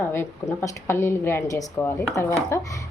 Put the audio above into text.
వేపుకున్నా. First పల్లీలు grind చేసుకోవాలి, తర్వాత.